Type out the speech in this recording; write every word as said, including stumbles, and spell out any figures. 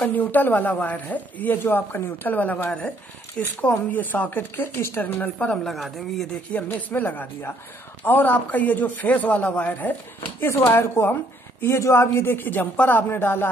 Neutral वाला wire है, ये जो आपका न्यूट्रल वाला वायर है, इसको हम ये सॉकेट के इस टर्मिनल पर हम लगा देंगे। ये देखिए हमने इसमें लगा दिया। और आपका ये जो फेस वाला वायर है, इस वायर को हम ये जो आप ये देखिए जंपर आपने डाला।